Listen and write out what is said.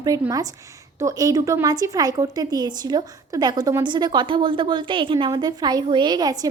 Pomfret মাছ। তো এই দুটো মাছই ফ্রাই করতে দিয়েছিল। তো দেখো তোমাদের সাথে কথা বলতে বলতে এখানে আমাদের ফ্রাই হয়ে গেছে।